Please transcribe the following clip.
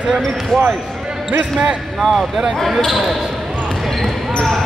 Tell me twice. Mismatch? No, that ain't the mismatch.